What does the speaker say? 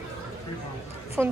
Phone.